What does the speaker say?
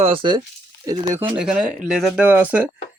আছে। এই যে দেখুন, এখানে লেজার দেওয়া আছে।